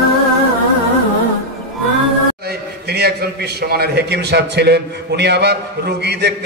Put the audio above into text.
তিনি একজন বিশ্বমানের হেকিম সাহেব ছিলেন। উনি আবার রুগী দেখতে।